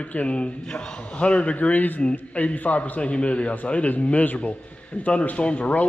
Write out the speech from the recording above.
Freaking 100 degrees and 85% humidity outside. It is miserable. And thunderstorms are rolling.